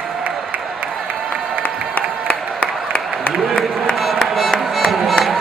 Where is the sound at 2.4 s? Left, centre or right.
Right.